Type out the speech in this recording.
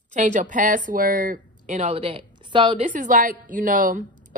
Change your password and all of that. So this is like, you know,